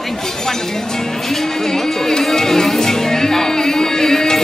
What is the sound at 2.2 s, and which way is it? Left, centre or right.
Music, centre.